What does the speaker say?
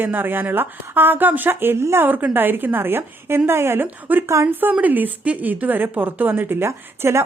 എന്നറിയാനുള്ള ആകാംക്ഷ എല്ലാവർക്കും ഉണ്ടായിരിക്കുന്ന അറിയാം. എന്തായാലും ഒരു കൺഫേംഡ് ലിസ്റ്റ് ഇതുവരെ പുറത്തു വന്നിട്ടില്ല. ചില